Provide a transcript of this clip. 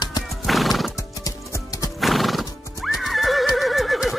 (no speech)